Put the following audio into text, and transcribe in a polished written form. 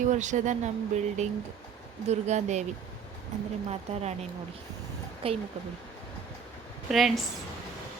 ಈ ವರ್ಷದ ನಮ್ಮ ಬಿಲ್ಡಿಂಗ್ ದುರ್ಗಾದೇವಿ ಅಂದರೆ ಮಾತಾರಾಣಿ ನೋಡಿ, ಕೈ ಮುಖ ಬಿಡಿ ಫ್ರೆಂಡ್ಸ್.